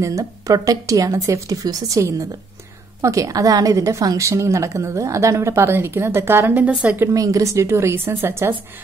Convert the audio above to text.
നിന്ന് പ്രൊട്ടക്ട് ചെയ്യാണ് safety fuse ചെയ്യുന്നത്. ഓക്കെ, അതാണ് ഇതിന്റെ ഫംഗ്ഷനിങ് നടക്കുന്നത്. അതാണ് ഇവിടെ പറഞ്ഞിരിക്കുന്നത്. The current in the circuit may increase due to reason such as